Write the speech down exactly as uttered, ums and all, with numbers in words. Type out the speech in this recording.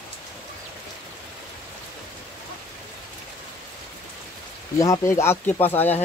यहाँ पे एक आग के पास आया है।